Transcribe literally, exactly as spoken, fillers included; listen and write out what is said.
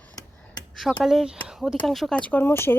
সকালের অধিকাংশ কাজকর্ম সেরে।